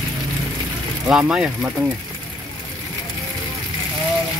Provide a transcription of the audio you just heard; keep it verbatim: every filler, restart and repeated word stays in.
Lama ya matangnya?